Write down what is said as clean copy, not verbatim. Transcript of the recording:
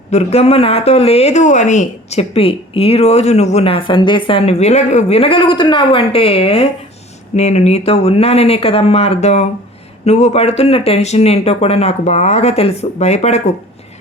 దుర్గమ్మ నాతో లేదు అని చెప్పి ఈరోజు నువ్వు నా సందేశాన్ని వినగలుగుతున్నావు అంటే నేను నీతో ఉన్నాననే కదమ్మా అర్థం. నువ్వు పడుతున్న టెన్షన్ ఏంటో కూడా నాకు బాగా తెలుసు, భయపడకు.